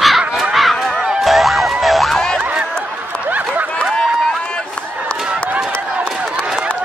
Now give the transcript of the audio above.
Goodbye, guys.